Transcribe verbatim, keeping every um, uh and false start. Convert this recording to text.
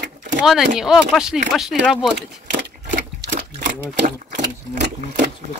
Вон они. О, пошли, пошли работать. Давайте.